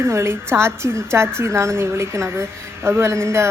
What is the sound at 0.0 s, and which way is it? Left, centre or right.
A woman's voice, right.